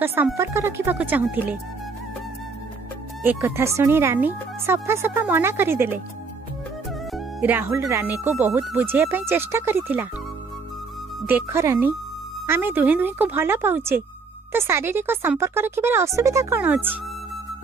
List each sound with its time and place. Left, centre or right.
0.0 s speech: centre
3.3 s speech: centre
7.1 s speech: centre
11.2 s speech: centre